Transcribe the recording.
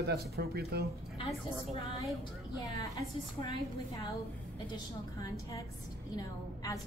That's appropriate though? As described, yeah, as described without additional context, you know, as